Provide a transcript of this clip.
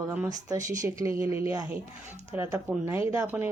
बघा, मस्त अशी शेकली गेलेली आहे. तर आता पुन्हा एकदा आपण.